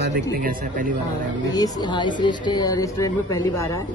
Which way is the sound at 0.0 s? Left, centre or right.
Right.